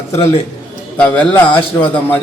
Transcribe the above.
10ರಲ್ಲಿ ತಾವೆಲ್ಲ ಆಶೀರ್ವಾದ ಮಾಡಿ.